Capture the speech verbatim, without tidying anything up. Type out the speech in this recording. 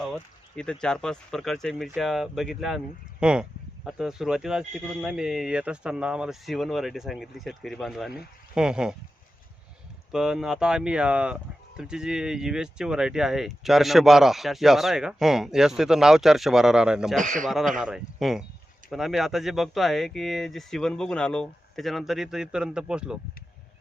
आहोत. इथं चार पाच प्रकारच्या मिरच्या बघितल्या आम्ही. हं. आता सुरुवातीलाच तिकडून आम्ही येत असताना आम्हाला C one variety सांगितली शेतकरी बांधवांनी. हं, हं. पण आता आम्ही अ, तुमची जी यू एसची व्हरायटी आहे, चारशे बारा. चारशे बारा आहे का? हं, याच तिथं नाव चारशे बारा राहणार नंबर. चारशे बारा राहणार आहे. हं. पण आम्ही आता जे बघतो आहे की जे सीवन बघून आलो, त्याच्यानंतर इथं इथपर्यंत पोहोचलो.